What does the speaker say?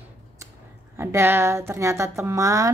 Ada ternyata teman.